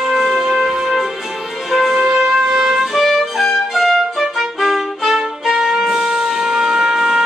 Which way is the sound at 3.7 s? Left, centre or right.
Centre.